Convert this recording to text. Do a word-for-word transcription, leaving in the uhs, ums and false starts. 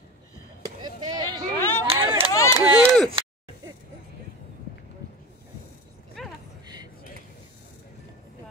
Good pitch. Woohoo!